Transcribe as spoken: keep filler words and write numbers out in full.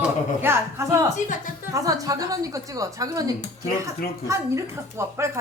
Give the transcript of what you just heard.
야, 가서 김치가 짭짤. 가서 작은 언니 거 찍어. 작은 언니 음, 트렁크, 트렁크. 한 이렇게 갖고 와. 빨리 가.